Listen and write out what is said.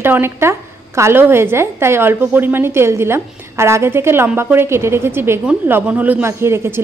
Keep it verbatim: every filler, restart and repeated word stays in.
এটা অনেকটা কালো হয়ে যায়, তাই অল্প পরিমাণই তেল দিলাম। আর আগে থেকে লম্বা করে কেটে রেখেছি বেগুন, লবণ হলুদ মাখিয়ে রেখেছি।